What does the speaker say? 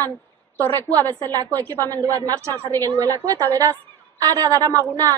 Torrekua bezalako ekipamendu bat martxan jarri genuelako, eta beraz, hara daramaguna.